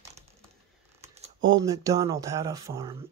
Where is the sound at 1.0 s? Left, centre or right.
Centre.